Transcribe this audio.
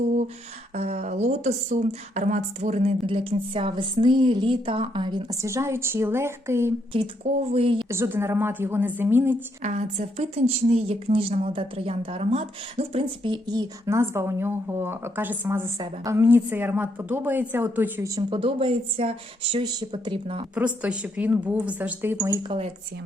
Лотосу. Аромат створений для кінця весни, літа. Він освіжаючий, легкий, квітковий, жоден аромат його не замінить. Це витончений, як ніжна молода троянда аромат. Ну, в принципі, і назва у нього каже сама за себе. Мені цей аромат подобається, оточуючим подобається. Що ще потрібно? Просто щоб він був завжди в моїй колекції.